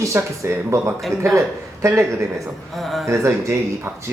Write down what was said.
시작했어요. 엠버마크 엠버. 텔레그램에서. 그래서 이제 이 박지.